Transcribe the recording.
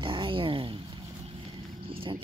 Tired. He's not.